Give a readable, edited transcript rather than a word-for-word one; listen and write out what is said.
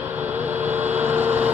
(no speech)